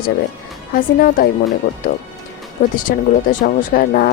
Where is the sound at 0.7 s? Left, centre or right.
Left.